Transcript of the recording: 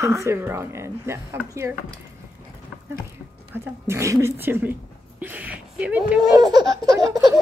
It's the wrong end. No, up here. Up here. Hold on. Give it to me. Give it to me.